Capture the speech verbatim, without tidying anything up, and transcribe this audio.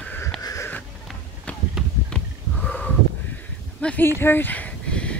My feet hurt.